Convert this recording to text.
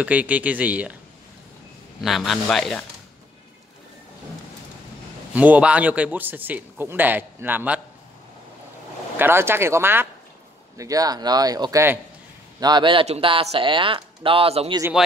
Cái gì ạ? Làm ăn vậy đó. Mua bao nhiêu cây bút xịn cũng để làm mất. Cái đó chắc thì có mát. Được chưa? Rồi, ok. Rồi bây giờ chúng ta sẽ đo giống như Jim.